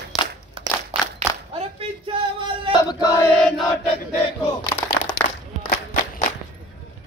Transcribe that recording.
अरे पीछे वाले सबका ये नाटक देखो।